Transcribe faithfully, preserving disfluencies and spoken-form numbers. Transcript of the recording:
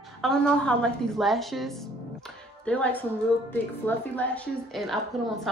I don't know how I like these lashes. They're like some real thick, fluffy lashes, and I put them on top.